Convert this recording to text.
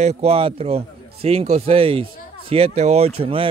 4, 5, 6, 7, 8, 9.